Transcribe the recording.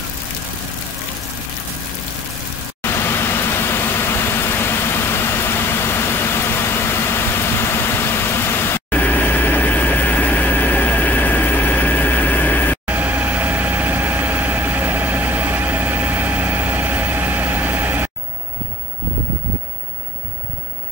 (no speech)